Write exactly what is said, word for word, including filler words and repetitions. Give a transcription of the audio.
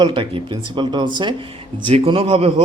কি? প্রিন্সিপালটা হচ্ছে যে কোনোভাবে হোক।